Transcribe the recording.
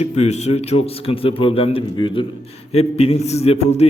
Büyüsü çok sıkıntılı, problemli bir büyüdür. Hep bilinçsiz yapıldığı